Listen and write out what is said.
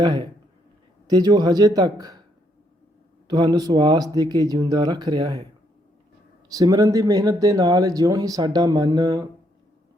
ہے تے جو ہجے تک تہانوں سواس دے کے جیوندا رکھ رہیا ہے۔ سمرن دی محنت دے نال جیوں ہی ساڈا من۔